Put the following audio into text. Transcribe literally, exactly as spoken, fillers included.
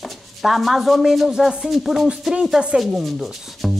Tá? Mais ou menos assim por uns trinta segundos.